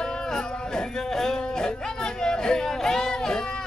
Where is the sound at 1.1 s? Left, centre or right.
Centre.